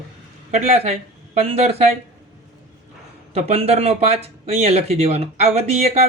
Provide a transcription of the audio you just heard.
કેટલા થાય? 15 થાય. તો 15નો 5 અહીંયા લખી દેવાનો. આ વધી એક.